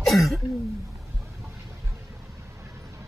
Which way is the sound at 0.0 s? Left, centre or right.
Centre.